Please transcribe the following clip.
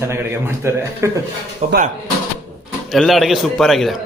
ಚೆನ್ನಾಗಿ ಅಡುಗೆ ಮಾಡ್ತಾರೆ. ಪಪ್ಪ, ಎಲ್ಲ ಅಡುಗೆ ಸೂಪರ್ ಆಗಿದೆ.